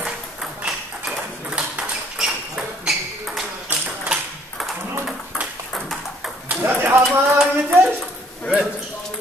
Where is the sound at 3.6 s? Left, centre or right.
Right.